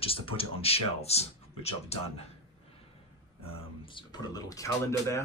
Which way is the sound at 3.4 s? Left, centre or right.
Centre.